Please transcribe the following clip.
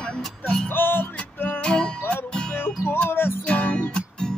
É muita solidão para o meu coração.